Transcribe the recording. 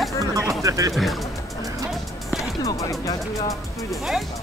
いつもこれ逆が得意じゃないですか。